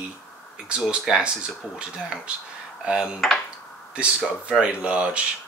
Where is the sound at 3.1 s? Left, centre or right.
Centre.